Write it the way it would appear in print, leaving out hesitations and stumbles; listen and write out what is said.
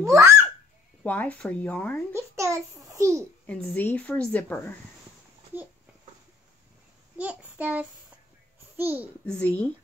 What? Y for yarn. Yes, there was C. And Z for zipper. Yes, there was C. Z.